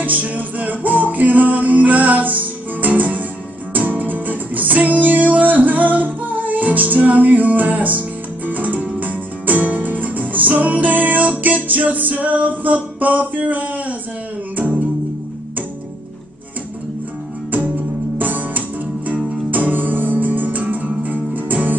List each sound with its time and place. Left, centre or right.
0.0 s music: right
18.1 s music: right